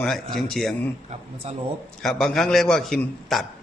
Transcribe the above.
ฮะเฉียงเฉียง ครับมัน slope ๆครับบางครั้งเรียกว่าคีมตัด